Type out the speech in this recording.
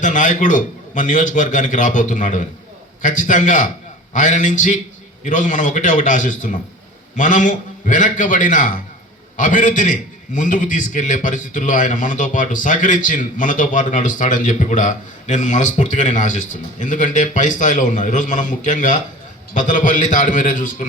నాయకుడు మన నియోజకవర్గానికి రాబోతున్నాడు అని ఖచ్చితంగా ఆయన నుంచి ఈరోజు మనం ఒకటే ఒకటి ఆశిస్తున్నాం. మనము వెనక్కబడిన అభివృద్ధిని ముందుకు తీసుకెళ్లే పరిస్థితుల్లో ఆయన మనతో పాటు సహకరించి మనతో పాటు నడుస్తాడని చెప్పి కూడా నేను మనస్ఫూర్తిగా ఆశిస్తున్నాను. ఎందుకంటే పై స్థాయిలో ఉన్నారు. ఈరోజు మనం ముఖ్యంగా బత్తలపల్లి తాడిమేరే చూసుకున్న.